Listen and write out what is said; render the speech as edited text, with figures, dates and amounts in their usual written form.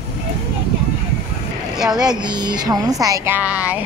有呢個異寵世界。